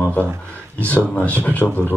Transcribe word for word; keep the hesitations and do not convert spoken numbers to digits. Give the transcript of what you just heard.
영화가 있었나 싶을 정도로.